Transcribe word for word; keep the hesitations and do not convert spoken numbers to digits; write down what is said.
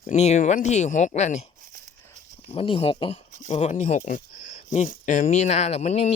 นี่วันที่หกแล้วนี่ วันที่หก วันที่หก มีเอ่อมีนาแล้วมันยังมี